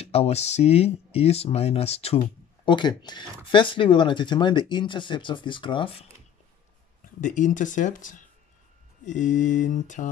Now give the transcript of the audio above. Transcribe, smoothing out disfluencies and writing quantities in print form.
Our c is minus 2. Okay, firstly, we're going to determine the intercepts of this graph. The intercept.